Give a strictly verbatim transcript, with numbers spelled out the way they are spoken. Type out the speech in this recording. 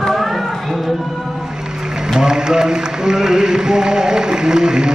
茫然随波。